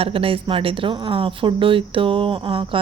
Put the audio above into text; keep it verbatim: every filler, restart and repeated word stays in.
Organise ಮಾಡಿದರು. Food ಇತ್ತು.